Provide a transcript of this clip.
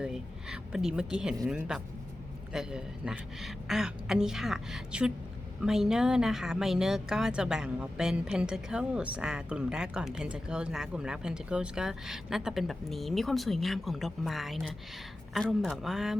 ยพอดีเมื่อกี้เห็นแบบ เออ นะอ่ะอันนี้ค่ะ ชุด Minor นะคะ Minor ก็จะแบ่งออกเป็น Pentacles กลุ่มแรกก่อน Pentacles นะ กลุ่มแรก Pentacles ก็หน้าตาเป็นแบบนี้ มีความสวยงามของดอกไม้นะ อารมณ์แบบว่า